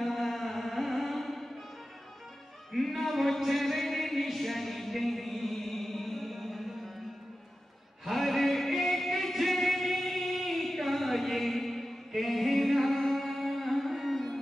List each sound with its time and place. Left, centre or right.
0.0 s music: centre
2.7 s a sound: centre
8.0 s music: centre